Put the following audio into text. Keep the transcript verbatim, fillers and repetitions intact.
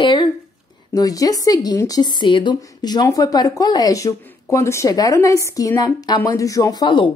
No dia seguinte, cedo, João foi para o colégio. Quando chegaram na esquina, a mãe do João falou: